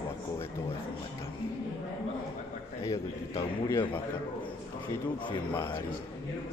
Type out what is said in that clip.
Ako e tō e fuʻu matangi. ʻA ia ko e kiʻi taumuli e vaka, ki feituʻu fiemālie.